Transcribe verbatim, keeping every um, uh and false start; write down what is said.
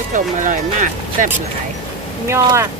ชมอร่อยมากแซ่บหลาย ยอ